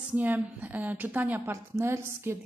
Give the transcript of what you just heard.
Czytania partnerskie.